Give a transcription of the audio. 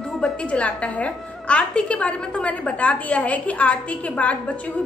धूप बत्ती जलाता है। आरती के बारे में तो मैंने बता दिया है कि आरती के बाद बची हुई